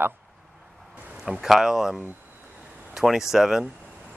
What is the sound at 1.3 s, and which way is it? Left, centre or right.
Speech, centre.